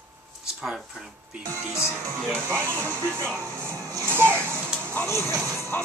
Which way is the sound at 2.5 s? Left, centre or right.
Right.